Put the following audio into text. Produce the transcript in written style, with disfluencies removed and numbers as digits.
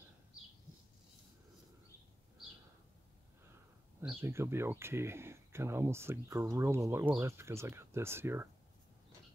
I think it'll be okay. Kind of almost a gorilla look. Well, that's because I got this here.